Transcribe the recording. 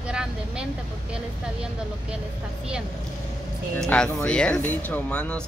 Grandemente, porque Él está viendo lo que Él está haciendo. Sí. Así como dice el dicho, manos.